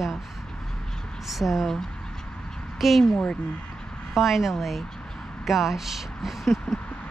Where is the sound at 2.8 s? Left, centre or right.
Centre.